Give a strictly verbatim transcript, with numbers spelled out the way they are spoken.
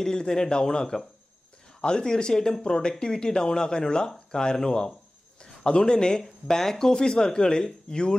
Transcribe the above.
രീതിയിൽ തന്നെ ഡൗൺ ആക്കാം. അത് തീർച്ചയായിട്ടും പ്രൊഡക്ടിവിറ്റി ഡൗൺ ആക്കാനുള്ള കാരണവുമാവും. അതുകൊണ്ട് തന്നെ ബാക്ക് ഓഫീസ് വർക്കുകളിൽ യു.